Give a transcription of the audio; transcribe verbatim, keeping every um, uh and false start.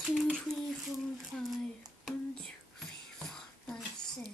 Two, three, four, five. One, two, three, four, five, six.